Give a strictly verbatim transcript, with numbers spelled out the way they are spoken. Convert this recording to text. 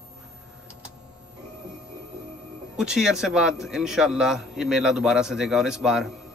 कुछ ही अरसे बाद इंशाअल्लाह ये मेला दोबारा सजेगा और इस बार।